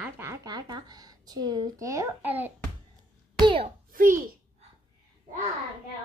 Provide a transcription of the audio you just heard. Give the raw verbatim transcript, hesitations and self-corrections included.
Two, two, and a two, three.